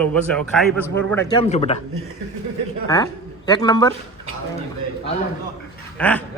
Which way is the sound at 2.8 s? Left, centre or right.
Centre.